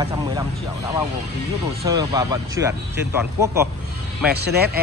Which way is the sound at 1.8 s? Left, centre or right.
Centre.